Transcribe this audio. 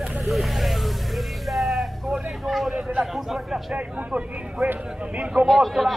Per il corridore della Q36.5 Mirko Bossola.